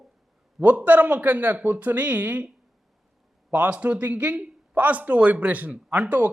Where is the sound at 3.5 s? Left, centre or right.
Right.